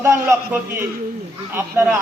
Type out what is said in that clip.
প্রধান লক্ষ্য কি? আপনারা।